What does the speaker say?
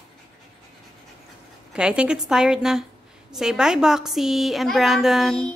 Okay, I think it's tired na. Say bye, Boxy and Brandon.